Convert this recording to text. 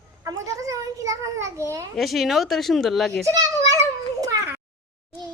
আমার কাছে আমার কিলাখান লাগে। এ সিনও তোর সুন্দর লাগে। শোনা মোবাইল।